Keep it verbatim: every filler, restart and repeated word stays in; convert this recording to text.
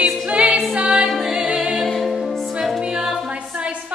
Place I live swept me off my size.